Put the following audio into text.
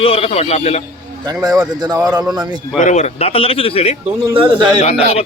व्यवहार कसा वाटला आपल्याला? चांगला आहे बा, त्यांच्या नावावर आलो ना आम्ही. बरोबर. दाताला कसे होते सेडे? दोन दोन दात साहेब. दाताला.